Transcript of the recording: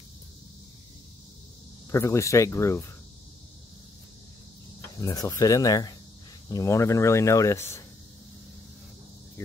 Perfectly straight groove. And this will fit in there. You won't even really notice.